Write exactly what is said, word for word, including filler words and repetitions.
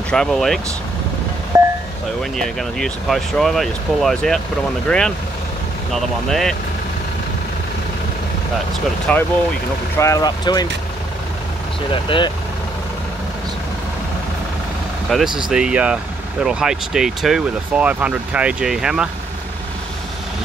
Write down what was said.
Travel legs. So when you're going to use the post driver, you just pull those out, put them on the ground. Another one there. Uh, it's got a tow ball, you can hook a trailer up to him. See that there? So this is the uh, little H D two with a five hundred kilogram hammer.